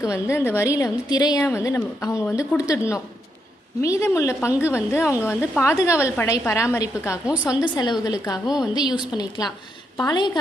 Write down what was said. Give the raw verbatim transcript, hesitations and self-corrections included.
வந்து அந்த வரியில் வந்து திரையாக வந்து நம்ம அவங்க வந்து கொடுத்துடணும். மீதமுள்ள பங்கு வந்து அவங்க வந்து பாதுகாவல் படை பராமரிப்புக்காகவும் சொந்த செலவுகளுக்காகவும் வந்து யூஸ் பண்ணிக்கலாம். பாளைய.